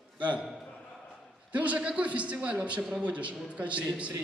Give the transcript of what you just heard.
Да. Ты уже какой фестиваль вообще проводишь вот в качестве MC?